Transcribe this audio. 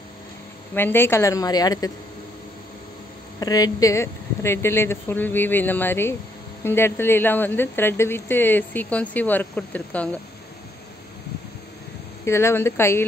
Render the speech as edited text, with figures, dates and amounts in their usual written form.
வெந்தய கலர் மாதிரி. அடுத்தது ரெட்டு, ரெட்டில் இது ஃபுல் வீவ் இந்த மாதிரி. இந்த இடத்துல எல்லாம் வந்து த்ரெட்டு வித்து சீக்வன்சி ஒர்க் கொடுத்துருக்காங்க. இதெல்லாம் வந்து கையில்.